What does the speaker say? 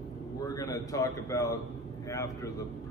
We're going to talk about after the